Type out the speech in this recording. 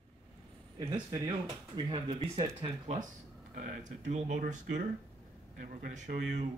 In this video, we have the VSET 10 Plus. It's a dual motor scooter, and we're going to show you